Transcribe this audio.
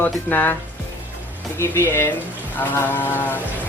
Notice na si KBM.